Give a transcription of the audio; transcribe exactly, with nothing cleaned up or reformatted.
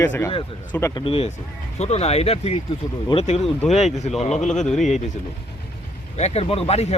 গেছে গা। ছোট একটা ডুবে গেছে। ছোট না, এটার থেকে একটু ছোট। ওটা থেকে ধরে আইতেছিল, লগে লগে ধরে আইতেছিল। একের বড় বাড়ি।